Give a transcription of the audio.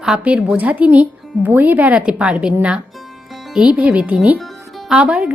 পাপের বোঝা তিনি বয়ে বেড়াতে পারবেন না। এই ভেবে তিনি আবার।